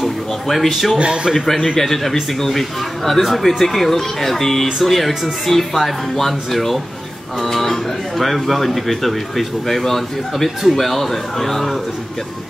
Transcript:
You off, where we show off a brand new gadget every single week. This week we're taking a look at the Sony Ericsson C510. Very well integrated with Facebook. Very well, a bit too well that doesn't get the